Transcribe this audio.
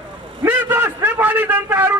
निर्दोष नेपाली जनताहरू।